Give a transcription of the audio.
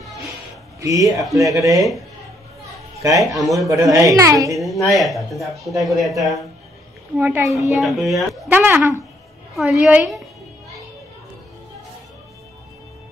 की आपल्याकडे काय अमूल बटर आहे, नाही. पण ते नाही आता. तर आपण काय करूया आता? What आपण idea? टाकूया. थांबा, हा, ऑलिव्ह ऑइल.